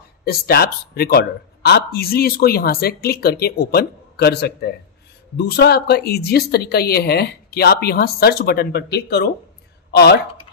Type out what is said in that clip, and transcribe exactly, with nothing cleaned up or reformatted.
Steps recorder, आप easily इसको यहाँ से क्लिक करके ओपन कर सकते हैं। दूसरा आपका ईजीएस्ट तरीका यह है कि आप यहाँ सर्च बटन पर क्लिक करो और।